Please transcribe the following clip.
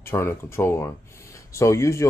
turn the control on. So use your